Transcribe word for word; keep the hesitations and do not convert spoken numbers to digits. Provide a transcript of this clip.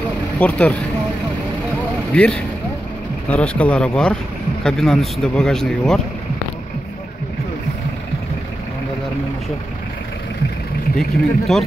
Портер бир, наращкалары бар, кабинанын үстүндө багажниги бар. Андайлар менен ошо эки миң төрт.